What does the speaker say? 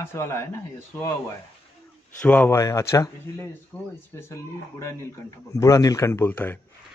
वाला है ना, ये सोआ हुआ है। सोआ हुआ है, अच्छा। इसीलिए इसको स्पेशली बूढ़ा नीलकंठ। बूढ़ा नीलकंठ बोलता है।